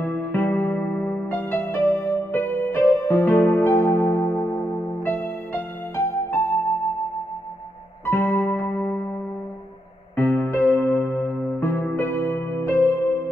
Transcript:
(no speech)